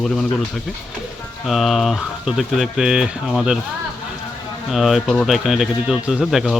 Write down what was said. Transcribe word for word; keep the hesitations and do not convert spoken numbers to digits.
পরিমাণ গরু থাকে। তো দেখতে দেখতে আমাদের এই পর্বটা এখানে রেখে দিতে হতেছে। দেখা হবে।